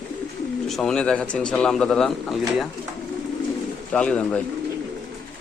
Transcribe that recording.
সময় নিয়ে দেখাচ্ছি ইনশাল্লাহ আমরা। দাঁড়ান, আলগি দিয়া, আলগি দেন ভাই।